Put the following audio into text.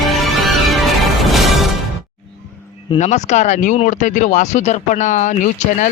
ನಮಸ್ಕಾರ, ನೀವು ನೋಡ್ತಾ ಇದ್ದೀರಿ ವಾಸು ದರ್ಪಣ ನ್ಯೂಸ್ ಚಾನೆಲ್.